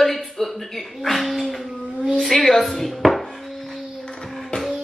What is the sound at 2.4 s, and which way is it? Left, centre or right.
Music, centre.